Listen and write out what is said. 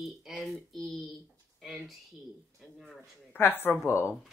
M-E-N-T. Acknowledgement. Preferable.